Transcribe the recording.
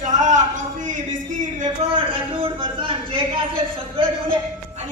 चहा, coffee, biscuit, wafer, dry fruit, फरसाण जे काय असेल सगळं घेऊन ये. आणि.